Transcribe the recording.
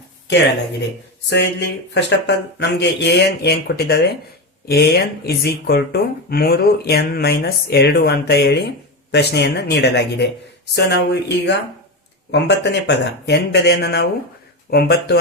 ಕೇಳಲಾಗಿದೆ. ಸೊ ಇಲ್ಲಿ first of all ನಮಗೆ ಎ ಎನ್ ಏನ್ ಕೊಟ್ಟಿದ್ದಾರೆ? A n is equal to 3 n minus 2 ಅಂತ ಹೇಳಿ ಪ್ರಶ್ನೆಯನ್ನ ನೀಡಲಾಗಿದೆ. ಸೊ ನಾವು ಈಗ ಒಂಬತ್ತನೇ ಪದ, ಎನ್ ಬೆಲೆಯನ್ನು ನಾವು 9.